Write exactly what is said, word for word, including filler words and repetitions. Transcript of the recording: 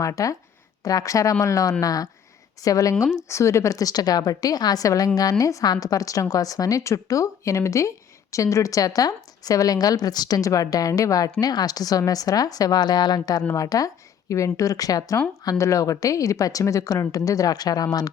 అన్నమాట. ద్రాక్షారామంలో ఉన్న శివలింగం సూర్యప్రతిష్ఠ కాబట్టి ఆ శివలింగాన్ని శాంతపరచడం కోసమని చుట్టూ ఎనిమిది చంద్రుడి చేత శివలింగాలు ప్రతిష్ఠించబడ్డాయండి. వాటిని అష్టసోమేశ్వర శివాలయాలు అంటారనమాట. ఈ వెంటూరు క్షేత్రం అందులో ఒకటి. ఇది పశ్చిమ దిక్కున ఉంటుంది ద్రాక్షారామానికి.